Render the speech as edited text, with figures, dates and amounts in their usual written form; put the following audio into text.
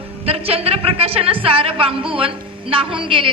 तर चंद्रप्रकाशानं सारं बांबूवन नाहून गेले.